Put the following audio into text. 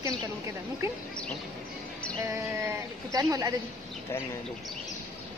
Chemical وكده، ممكن؟ ممكن. كنت علمي ولا أدبي؟ كنت علمي علوم.